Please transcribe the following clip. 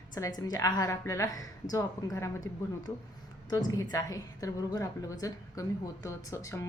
चालायचं. म्हणजे आहार आपल्याला जो आपण घरामध्ये बनवतो तोच घ्यायचा आहे, तर बरोबर आपलं वजन कमी होतंच. 100.